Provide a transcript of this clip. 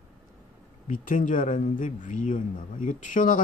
밑인 줄 알았는데 위였나봐. 이거 튀어나가.